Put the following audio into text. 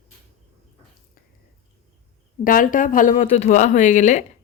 ডালটা ভালো মতো ধোয়া হয়ে গেলে।